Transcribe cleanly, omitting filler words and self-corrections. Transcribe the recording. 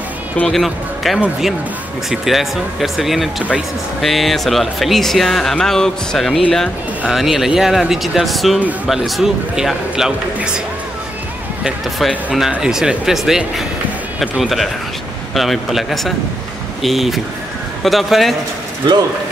Como que nos caemos bien. ¿Existirá eso? ¿Caerse bien entre países? Saludos a la Felicia, a Magox, a Camila, a Daniela Ayala, Digital Zoom, Valesu y a Clau S. Esto fue una edición express de El Pregúntale a Arnold. Ahora me voy para la casa y fin. ¿Cómo estamos, padre? Vlog.